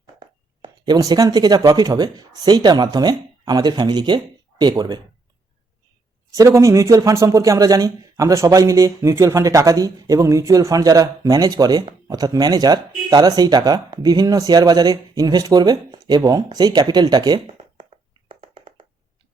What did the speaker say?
এবং সেখান থেকে যা প্রফিট হবে সেইটার মাধ্যমে আমাদের ফ্যামিলিকে পে করবে। সেরকমই মিউচুয়াল ফান্ড সম্পর্কে আমরা জানি। আমরা সবাই মিলে মিউচুয়াল ফান্ডে টাকা দিই এবং মিউচুয়াল ফান্ড যারা ম্যানেজ করে, অর্থাৎ ম্যানেজার, তারা সেই টাকা বিভিন্ন শেয়ার বাজারে ইনভেস্ট করবে এবং সেই ক্যাপিটালটাকে।